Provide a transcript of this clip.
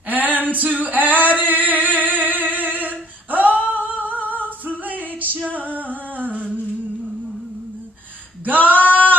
And to added affliction, God.